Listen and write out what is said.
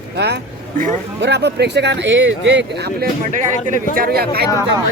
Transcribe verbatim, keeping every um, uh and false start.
हा, बरं, आपण प्रेक्षकांना, हे जे आपले मंडळी आहेत, त्याला विचारूया काय तुमच्या.